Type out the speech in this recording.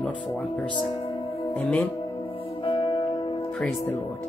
Not for one person. Amen. Praise the Lord.